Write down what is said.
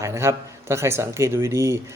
นะครับ ถ้าใครสังเกตดูดีๆ